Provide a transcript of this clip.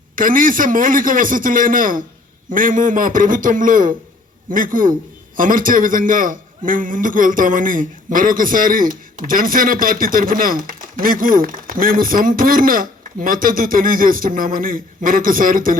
కనీస మౌలిక వసతులైన మేము మా ప్రభుత్వంలో మీకు అమర్చే విధంగా మేము ముందుకు వెళ్తామని మరొకసారి జనసేన పార్టీ తరఫున మీకు మేము సంపూర్ణ మద్దతు తెలియజేస్తున్నామని మరొకసారి.